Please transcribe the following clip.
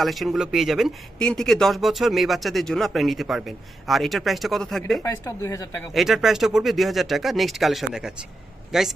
কালেকশনগুলো পেয়ে যাবেন। 3 থেকে 10 বছর মেয়ে বাচ্চাদের জন্য আপনারা নিতে পারবেন। আর এটার প্রাইসটা কত থাকবে? প্রাইসটা 2000 টাকা। এটার প্রাইসটা পড়বে 2000 টাকা। নেক্সট কালেকশন দেখাচ্ছি গাইস।